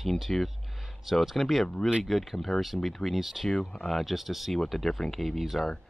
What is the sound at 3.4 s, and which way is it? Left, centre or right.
Speech, centre.